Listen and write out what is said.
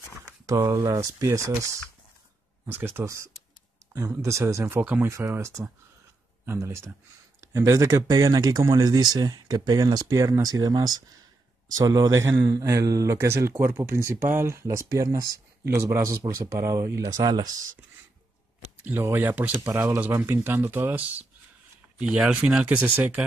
todas las piezas. Es que esto se desenfoca muy feo esto. Ándale, está. En vez de que peguen aquí como les dice, que peguen las piernas y demás, solo dejen lo que es el cuerpo principal, las piernas y los brazos por separado y las alas. Luego ya por separado las van pintando todas. Y ya al final que se seca,